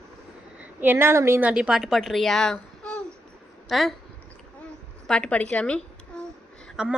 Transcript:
என்னாலும் நீ தாண்டி பாட்டு பாடுறியா? ஆ, பாட்டு படிக்காமி அம்மா.